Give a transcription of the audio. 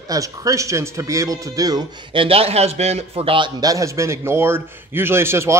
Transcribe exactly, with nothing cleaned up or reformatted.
as Christians to be able to do, and that has been forgotten. That has been ignored. Usually it's just, well,